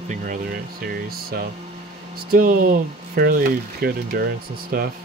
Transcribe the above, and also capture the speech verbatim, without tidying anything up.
Or other series, so still fairly good endurance and stuff.